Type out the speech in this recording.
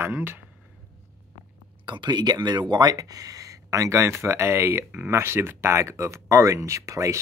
And completely getting rid of white and going for a massive bag of orange. Place.